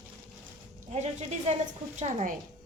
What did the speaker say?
ह्याच्यावरची डिझाईनच खूप छान आहे.